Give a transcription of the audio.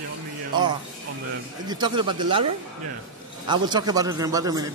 On the. You're talking about the ladder? Yeah. I will talk about it in about a minute.